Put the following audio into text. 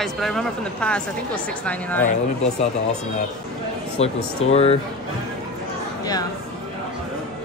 But I remember from the past, I think it was $6.99. All right, let me bust out the awesome app. Select the store. Yeah.